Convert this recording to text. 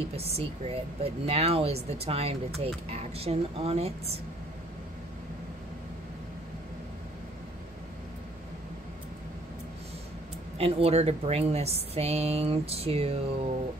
A secret, but now is the time to take action on it. In order to bring this thing to